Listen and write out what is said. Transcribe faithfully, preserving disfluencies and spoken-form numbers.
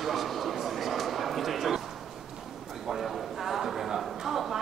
这边啊。